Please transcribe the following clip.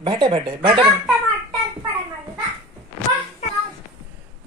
बैठे बैठे बैठे। टमाटर।